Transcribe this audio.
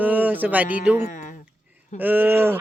อ สบายดีลุง เออ